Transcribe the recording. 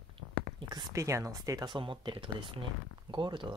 エクスペリアのステータスを持ってるとですね、ゴールド。